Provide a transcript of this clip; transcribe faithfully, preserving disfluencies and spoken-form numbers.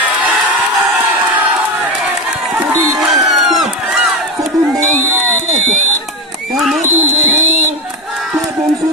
Sabin Bai Club, Sabin Bai Club.